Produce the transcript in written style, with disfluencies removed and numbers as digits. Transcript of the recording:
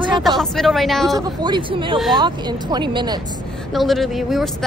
We're at the hospital right now. We took a 42-minute walk in 20 minutes. No, literally, we were.